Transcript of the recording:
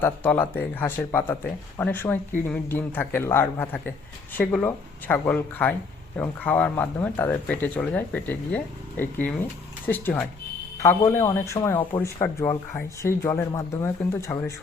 তার তলাতে, ঘাসের পাতাতে অনেক সময় কৃমির ডিম থাকে, লার্ভা থাকে, সেগুলো ছাগল খায় এবং খাওয়ার মাধ্যমে তাদের পেটে চলে যায়, পেটে গিয়ে এই কৃমি সৃষ্টি হয়। ছাগলে অনেক সময় অপরিষ্কার জল খায়, সেই জলের মাধ্যমে কিন্তু ছাগলের।